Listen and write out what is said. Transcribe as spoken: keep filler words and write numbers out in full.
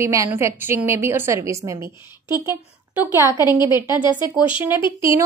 Manufacturing में भी और सर्विस में भी, ठीक है। तो क्या करेंगे बेटा, जैसे क्वेश्चन है भी तीनों।